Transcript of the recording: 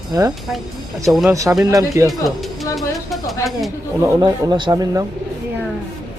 হ্যাঁ, আচ্ছা, ওনার স্বামীর নাম কি আসলো? ওনার স্বামীর নাম?